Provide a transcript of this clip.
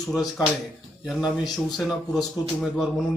सूरज काळे यांना मी शिवसेना पुरस्कृत उमेदवार म्हणून.